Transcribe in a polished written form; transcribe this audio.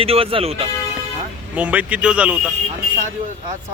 किती दिवस झालं होता मुंबईत? किती दिवस झालं होता? आम्ही 6 दिवस आज.